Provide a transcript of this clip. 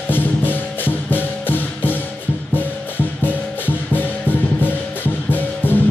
(no speech)